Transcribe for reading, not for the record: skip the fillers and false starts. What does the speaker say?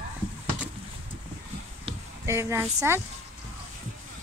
Evrensel.